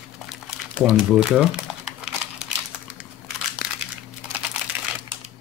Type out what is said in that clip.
converter.